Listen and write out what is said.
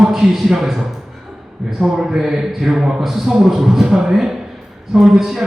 정확히 실현해서 서울대 재료공학과 수석으로 졸업한 후에 서울대 치아.